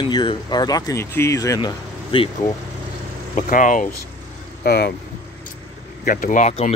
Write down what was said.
Locking your keys in the vehicle because you got the lock on the